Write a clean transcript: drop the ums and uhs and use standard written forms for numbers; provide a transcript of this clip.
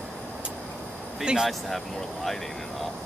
It'd be nice to have more lighting and all.